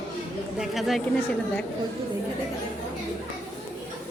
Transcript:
দেখা যায় কিনা সেটা দেখো একটু, দেখে দেখে।